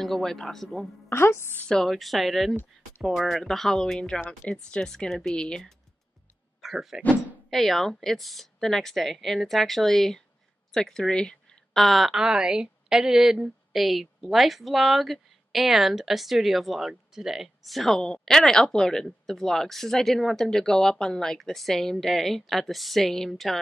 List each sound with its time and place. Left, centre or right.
0.0 s a woman's voice: centre
1.0 s a woman's voice: left
1.7 s a woman's voice: centre
6.6 s a woman's voice: centre
11.7 s a woman's voice: centre
12.2 s a woman's voice: centre